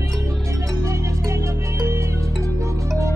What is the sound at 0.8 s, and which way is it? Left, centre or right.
Music, right.